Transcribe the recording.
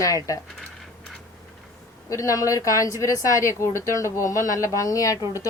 ആയിട്ട് നമ്മളൊരു കാഞ്ചീപുരം സാരിയൊക്കെ ഉടുത്തോണ്ട് പോകുമ്പോൾ നല്ല ഭംഗിയായിട്ട്.